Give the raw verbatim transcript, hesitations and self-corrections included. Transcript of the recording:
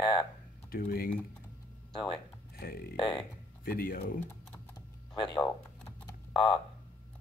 Am. Doing Doing. A, A. video. Video. On.